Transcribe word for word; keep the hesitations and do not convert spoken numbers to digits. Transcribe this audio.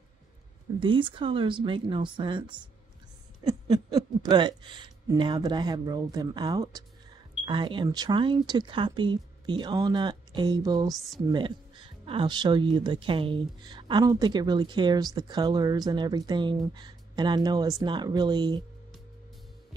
These colors make no sense, but now that I have rolled them out, I am trying to copy Fiona Abel Smith. I'll show you the cane. I don't think it really cares the colors and everything, and I know it's not really